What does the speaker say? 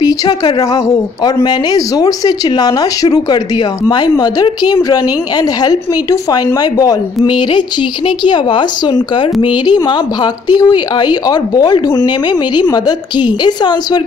पीछा कर रहा हो और मैंने जोर से चिल्लाना शुरू कर दिया। My mother came running and helped me to find my ball. मेरे चीखने की आवाज सुनकर मेरी माँ भागती हुई आई और बॉल ढूंढने में मेरी मदद की। इस आंसर।